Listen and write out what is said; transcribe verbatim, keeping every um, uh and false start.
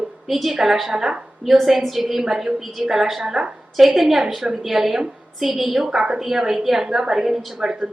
PG కళాశాల, new science degree మరియు PG కళాశాల, చైతన్య విశ్వవిద్యాలయం, సిడియు కాకతీయ వైద్యంగా పరిగణించబడుతుంది.